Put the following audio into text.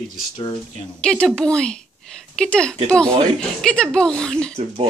Disturbed animals. Get the boy. Get the bone. Get the boy? Get the bone. The boy.